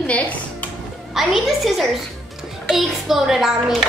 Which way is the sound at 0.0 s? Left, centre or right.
Left.